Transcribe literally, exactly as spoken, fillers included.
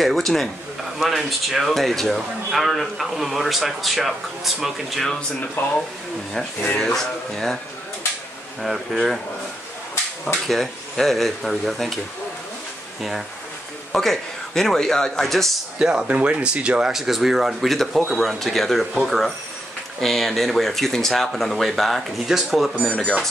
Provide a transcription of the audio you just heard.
Okay, what's your name? Uh, my name's Joe. Hey, Joe. I own a, I own a motorcycle shop called Smokin' Joe's in Nepal. Yeah, here it is. Yeah. Right up here. Okay. Hey, hey, there we go. Thank you. Yeah. Okay. Anyway, uh, I just, yeah, I've been waiting to see Joe actually because we were on, we did the poker run together to Pokhara. And anyway, a few things happened on the way back, and he just pulled up a minute ago.